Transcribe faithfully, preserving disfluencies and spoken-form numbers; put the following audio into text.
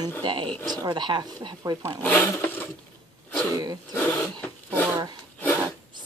The eight, or the half halfway point. One, two, three, four, five,